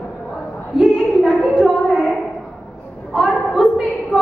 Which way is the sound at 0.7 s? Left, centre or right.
Centre.